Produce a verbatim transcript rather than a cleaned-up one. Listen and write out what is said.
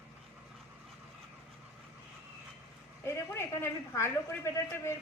এই দেখুন, এখানে আমি ভালো করে ব্যাটারটা বের।